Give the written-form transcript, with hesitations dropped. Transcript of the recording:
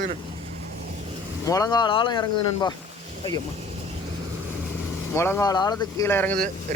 முழங்கால் ஆழம் இறங்குது நண்பா. ஐயம்மா, முழங்கால் ஆழத்துக்கு கீழே இறங்குது.